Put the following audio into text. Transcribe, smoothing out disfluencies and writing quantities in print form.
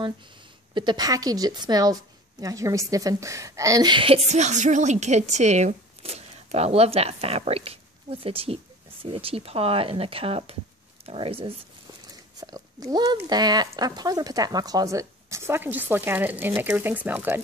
But the package, it smells, you hear me sniffing, and it smells really good too. But I love that fabric with the tea, see the teapot and the cup, the roses. So love that. I'm probably gonna put that in my closet so I can just look at it and make everything smell good.